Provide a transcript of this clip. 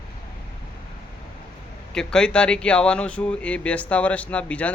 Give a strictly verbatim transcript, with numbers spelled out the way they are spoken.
કે કઈ તારીખે આવવાનો છું એ બેસતા વર્ષના બીજા.